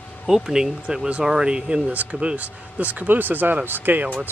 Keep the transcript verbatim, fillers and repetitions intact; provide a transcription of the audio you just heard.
opening that was already in this caboose. This caboose is out of scale. It's